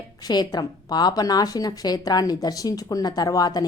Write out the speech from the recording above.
క్షేత్రం పాపనాశిన క్షేత్రాన్ని దర్శించుకున్న తర్వాతనే.